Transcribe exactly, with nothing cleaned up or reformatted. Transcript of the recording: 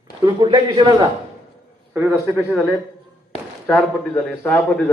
तुम्ही कुठल्याही दिशेला जा, सगळे रस्ते कसे झाले? चार पदरी झाले, सहा पदरी झाले.